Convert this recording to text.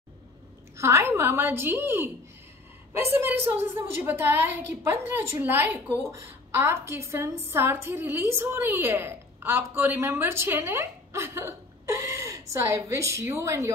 हाय मामा जी, वैसे मेरे सोर्सेज ने मुझे बताया है कि 15 जुलाई को आपकी फिल्म सारथी रिलीज हो रही है। आपको रिमेम्बर छे ने? So I wish you and